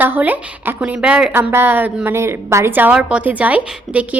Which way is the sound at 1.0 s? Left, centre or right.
Right.